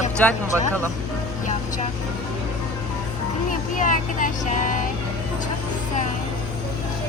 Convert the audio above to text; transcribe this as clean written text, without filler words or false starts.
Yapacak mı bakalım? Yapacak. Bakın yapıyor arkadaşlar. Çok güzel.